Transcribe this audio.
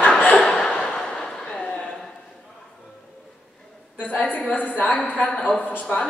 Das Einzige, was ich sagen kann auf Spanisch,